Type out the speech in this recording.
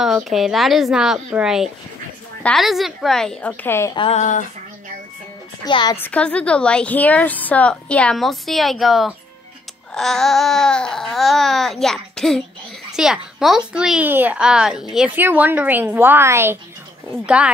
Okay, that is not bright. That isn't bright. Okay, yeah, it's because of the light here. So, yeah, mostly I go, yeah. So, yeah, mostly, if you're wondering why, guys,